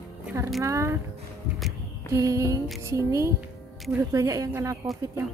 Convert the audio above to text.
Karena di sini udah banyak yang kena COVID yang